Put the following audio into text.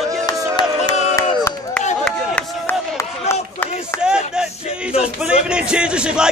I'll give you some evidence. I'll give you some evidence. He said that Jesus, believing in Jesus is like